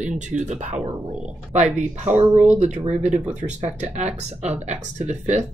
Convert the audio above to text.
Into the power rule. By the power rule, the derivative with respect to x of x to the fifth